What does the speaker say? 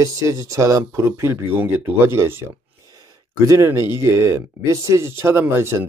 메시지 차단, 프로필 비공개 두 가지가 있어요. 그전에는 이게 메시지 차단만 있었는데.